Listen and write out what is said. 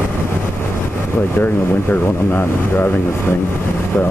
Like during the winter when I'm not driving this thing. So.